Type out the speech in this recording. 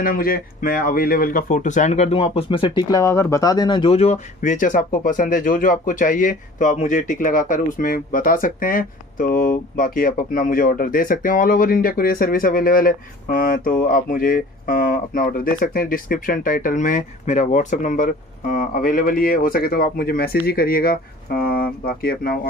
मुझे, मैं अवेलेबल का फ़ोटो सेंड कर दूँ, आप उसमें से टिक लगाकर बता देना जो जो VHS आपको पसंद है, जो जो आपको चाहिए, तो आप मुझे टिक लगाकर उसमें बता सकते हैं। तो बाकी आप अपना मुझे ऑर्डर दे सकते हैं। All over India courier service available है, तो आप मुझे अपना ऑर्डर दे सकते हैं। डिस्क्रिप्शन टाइटल में मेरा WhatsApp number available ही है, हो सके तो आप मुझे मैसेज ही करिएगा। बाकी अपना।